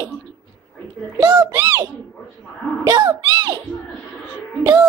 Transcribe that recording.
2B 2B.